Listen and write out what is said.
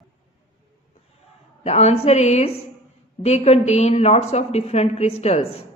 The answer is they contain lots of different crystals.